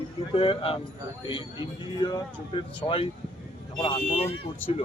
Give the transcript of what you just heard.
দিল্লিতে এই ইন্ডিয়া জোটের সবাই যখন আন্দোলন করছিল।